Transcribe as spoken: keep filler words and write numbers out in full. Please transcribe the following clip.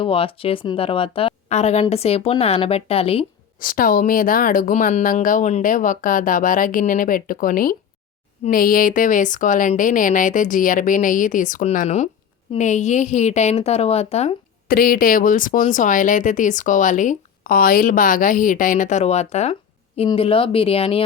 Wash చేసిన తర్వాత అరగంట సేపు నానబెట్టాలి. స్టవ్ మీద అడుగు మందంగా ఉండే ఒక దబారా గిన్నెని పెట్టుకొని నెయ్యి అయితే వేసుకోవాలండి. నేనైతే జిఆర్బి నెయ్యి తీసుకున్నాను. నెయ్యి హీట్ అయిన తర్వాత three tablespoons oil అయితే తీసుకోవాలి. ఆయిల్ బాగా హీట్ అయిన తర్వాత ఇందులో బిర్యానీ.